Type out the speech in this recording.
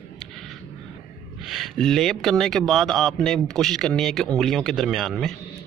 लेप करने के बाद आपने कोशिश करनी है कि उंगलियों के दरमियान में।